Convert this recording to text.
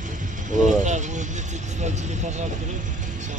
Bo'laveradi. Tekislar ichiga tashlab turib.